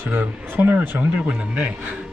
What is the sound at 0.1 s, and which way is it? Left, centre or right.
Speech, right.